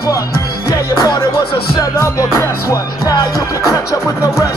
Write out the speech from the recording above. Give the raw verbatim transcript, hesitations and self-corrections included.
Fuck. Yeah, you thought it was a setup, well guess what? Now you can catch up with the rest.